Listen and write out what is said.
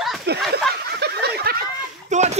Tuwa.